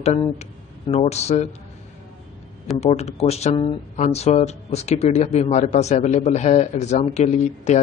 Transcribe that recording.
Notes, important question answer, उसकी PDF भी हमारे पास अवेलेबल है। एग्ज़ाम के लिए तैयारी।